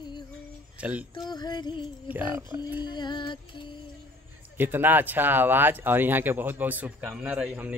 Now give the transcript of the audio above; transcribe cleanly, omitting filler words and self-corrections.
हो चल तोहरी क्या बात। बगिया के। कितना अच्छा आवाज और यहाँ के बहुत बहुत शुभकामना रही हमने।